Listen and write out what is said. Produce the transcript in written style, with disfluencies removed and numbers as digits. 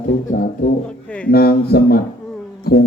ธุสาธุ นางสมัครคง